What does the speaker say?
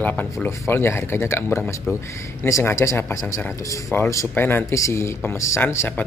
80 volt ya harganya agak murah Mas Bro. Ini sengaja saya pasang 100 volt supaya nanti si pemesan siapa